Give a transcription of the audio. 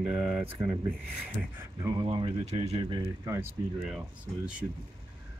It's going to be no longer the TGV high-speed rail, so this should